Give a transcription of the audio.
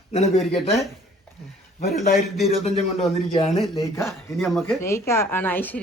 നിനക്ക് ഇരിക്കട്ടെ. അപ്പൊ 2025 കൊണ്ട് വന്നിരിക്കുകയാണ് ലേഖ. ഇനി നമുക്ക് ലേക്ക ആണ്. ഐശ്വര്യ.